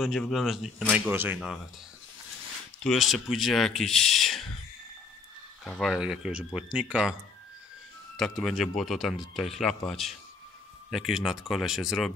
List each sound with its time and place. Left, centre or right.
0.0 s speech: centre
2.8 s speech: centre
5.6 s speech: centre
8.2 s speech: centre